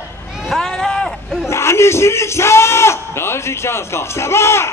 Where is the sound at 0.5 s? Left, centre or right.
Centre.